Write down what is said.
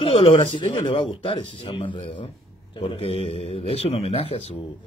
Creo que a los brasileños les va a gustar ese samba enredo, ¿no? Porque es un homenaje a su.